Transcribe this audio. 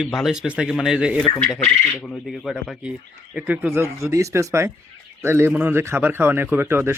ভালো স্পেস থাকে, মানে এই যে এরকম দেখা যাচ্ছে, দেখুন ওইদিকে কয়টা পাখি একটু একটু যদি স্পেস পায় তাহলে মনে হয় যে খাবার খাওয়া নিয়ে খুব একটা ওদের।